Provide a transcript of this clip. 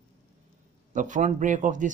The front brake of this